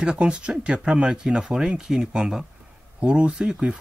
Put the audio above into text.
Katika constraint ya primary key na foreign key ni kwamba huruhusiwi.